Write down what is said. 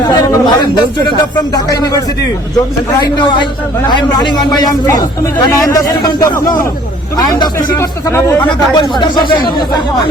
I am the student from Dhaka University. And right now I am running on my MPhil. And I am the student of, no, I am the student. আমাকে বহিষ্কার করবেন।